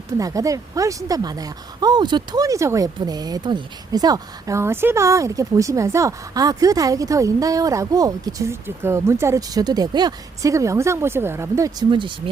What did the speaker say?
예쁜 아가들 훨씬 더 많아요. 어우, 저 톤이 저거 예쁘네, 톤이. 그래서 실방 이렇게 보시면서 아, 그 다육이 더 있나요? 라고 이렇게 그 문자를 주셔도 되고요. 지금 영상 보시고 여러분들 주문 주시면.